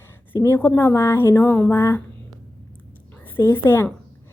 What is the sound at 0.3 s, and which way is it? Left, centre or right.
A woman's voice, left.